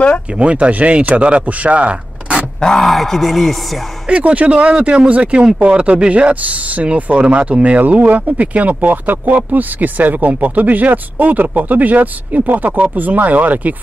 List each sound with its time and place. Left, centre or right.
0.4 s speech: right
2.6 s speech: centre
4.1 s speech: right